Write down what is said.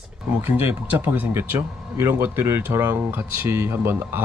뭐 굉장히 복잡하게 생겼죠? 이런 것들을 저랑 같이 한번.